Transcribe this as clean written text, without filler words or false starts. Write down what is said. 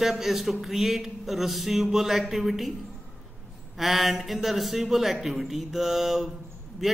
Step is to create a receivable activity, and in the receivable activity we